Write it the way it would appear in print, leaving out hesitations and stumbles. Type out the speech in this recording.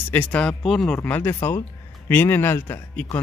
Está por normal default, viene en alta y cuando